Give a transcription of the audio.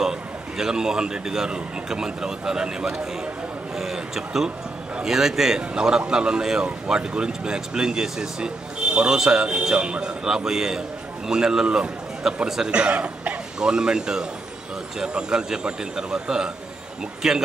జగన్మోహన్ రెడ్డి గారు ముఖ్యమంత్రి అవుతారని వారికి చెప్తూ ఏదైతే నవరత్నాలు ఉన్నాయో వాటి గురించి మేము ఎక్స్ప్లెయిన్ చేసేసి భరోసా ఇచ్చామన్నమాట. రాబోయే 3 నెలల్లో తప్పనిసరిగా గవర్నమెంట్ పగ్గాలు చేపట్టిన తర్వాత ముఖ్యంగా.